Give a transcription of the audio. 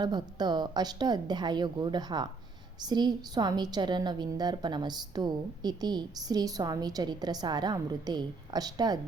भक्त अष्ट अध्याय गोडहा. श्री स्वामीचरणविंदार्पणमस्तु. इति श्री स्वामी चरित्रसारामृते अष्ट.